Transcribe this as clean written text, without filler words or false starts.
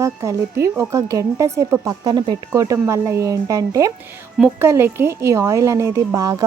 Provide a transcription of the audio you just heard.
కలిపి ఒక గంట సేపు పక్కన పెట్టుకోవటం వల్ల ఏంటంటే ముక్కలకి ఈ ఆయిల్ అనేది బాగా